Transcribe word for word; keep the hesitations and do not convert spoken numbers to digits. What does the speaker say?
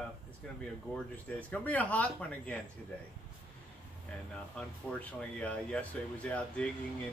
Uh, it's gonna be a gorgeous day. It's gonna be a hot one again today. And uh, unfortunately, uh, yesterday was out digging in.